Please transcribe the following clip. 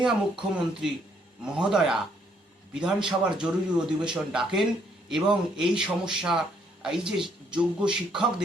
মুখ্যমন্ত্রী মহোদয়া বিধানসভার জরুরি অধিবেশন ডাকেন এবং এই সমস্যা, এই যে যোগ্য শিক্ষকদের।